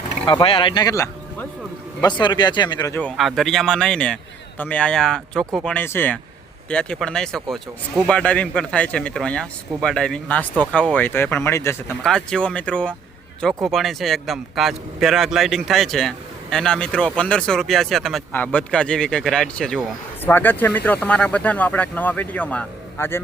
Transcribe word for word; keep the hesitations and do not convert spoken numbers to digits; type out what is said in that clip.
હા ભાઈ, આ રાઈડના કેટલા? બસો રૂપિયા છે મિત્રો. જુઓ, આ દરિયામાં નહીં ને તમે અહીંયા ચોખ્ખું પાણી છે ત્યાંથી પણ નહીં શકો છો. સ્કૂબા ડાઇવિંગ પણ થાય છે મિત્રો અહીંયા. સ્કૂબા ડાઇવિંગ, નાસ્તો ખાવો હોય તો એ પણ મળી જશે તમે. કાચ જેવો મિત્રો, ચોખ્ખું પાણી છે એકદમ કાચ. પેરાગ્લાઇડિંગ થાય છે, એના મિત્રો પંદરસો રૂપિયા છે. તમે આ બતકા જેવી કંઈક રાઈડ છે, જુઓ. સ્વાગત છે મિત્રો તમારા બધાનું આપણા એક નવા વિડીયોમાં. આજે.